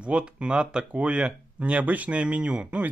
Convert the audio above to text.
вот на такое необычное меню. Ну и